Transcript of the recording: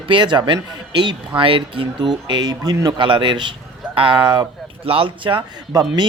পেয়ে যাবেন এই ভাইয়ের কিন্তু এই ভিন্ন কালারের লাল চা বা।